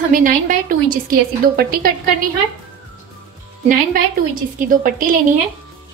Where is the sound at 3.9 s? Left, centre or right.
Right.